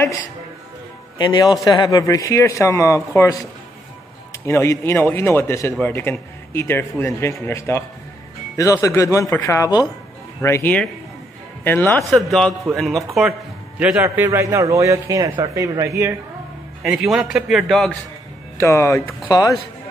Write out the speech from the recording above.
And they also have over here some, of course, you know what this is, where they can eat their food and drink from their stuff. There's also a good one for travel right here. And lots of dog food. And of course, there's our favorite right now, Royal Canin. It's our favorite right here. And if you want to clip your dog's claws,